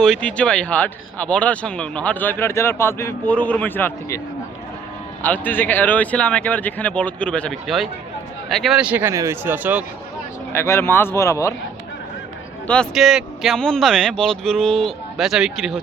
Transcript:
ঐতিহ্যবাহী হাট, বর্ডার সংলগ্ন হাট, জয়পুরহাট জেলার পাঁচবিবি পৌর গরু মহিষের হাট থেকে। আর হচ্ছে যেখানে রয়েছিলাম একেবারে যেখানে বলদ গরু বেচা বিক্রি হয়, একেবারে সেখানে রয়েছে দর্শক, একেবারে মাছ বরাবর। তো আজকে কেমন দামে বলদ গরু বেচা বিক্রি হচ্ছে?